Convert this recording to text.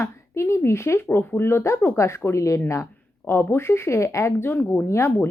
তিনি বিশেষ প্রফুল্লতা প্রকাশ করিলেন না। অবশেষে একজন গনিয়া।